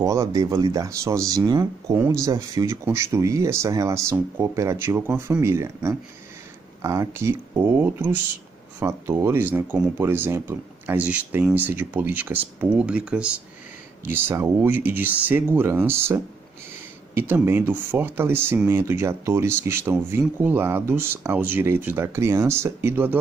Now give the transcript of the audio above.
Escola deva lidar sozinha com o desafio de construir essa relação cooperativa com a família, né? Há aqui outros fatores, né, como, por exemplo, a existência de políticas públicas de saúde e de segurança e também do fortalecimento de atores que estão vinculados aos direitos da criança e do